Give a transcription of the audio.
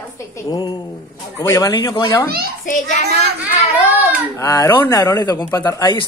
Usted. ¿Cómo llama el niño? ¿Cómo se llama? Se llama Aarón. Aarón, Aarón le tocó un pantalón. Ahí está.